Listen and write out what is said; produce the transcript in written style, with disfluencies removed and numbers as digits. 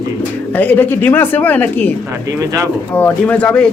এটা কি ডিমে আছে ভাই নাকি? না, ডিমে যাবো। ও, ডিমে যাবে।